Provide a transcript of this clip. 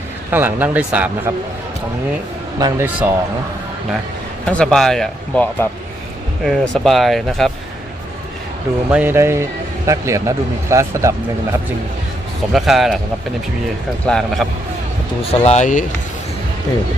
ข้างหลังนั่งได้ 3 นะครับ ตรงนี้นั่งได้ 2 นะทั้งสบายอ่ะเบาะแบบ เออสบายนะครับ ดูไม่ได้น่าเกลียดนะ ดูมีคลาสระดับหนึ่งนะครับ จริงสมราคาแหละสำหรับเป็น MPV กลางๆนะครับ ประตูสไลด์ เออ